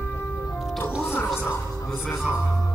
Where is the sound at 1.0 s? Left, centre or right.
Left.